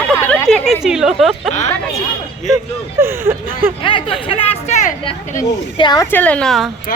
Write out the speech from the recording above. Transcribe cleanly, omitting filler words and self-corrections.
ঠিকই ছিল। আমার ছেলে না।